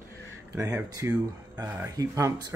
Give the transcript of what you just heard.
And I have two heat pumps.